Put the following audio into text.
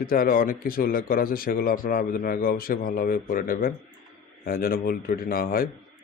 আরও অনেক কিছু উল্লেখ করা আছে, সেগুলো আপনারা আবেদনের আগে অবশ্যই ভালোভাবে পড়ে নেবেন, যেন ভুল ত্রুটি না হয়।